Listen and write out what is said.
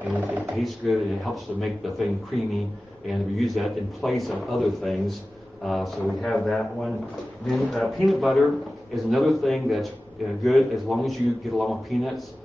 And it tastes good, and it helps to make the thing creamy, and we use that in place of other things. So we have that one. Then peanut butter is another thing that's good as long as you get along with peanuts.